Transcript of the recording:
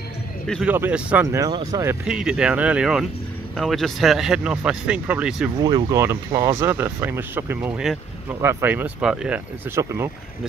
At least we got a bit of sun now. Like I say, I peed it down earlier on. Now we're just heading off, I think, probably to Royal Garden Plaza, the famous shopping mall here. Not that famous, but yeah, it's a shopping mall. And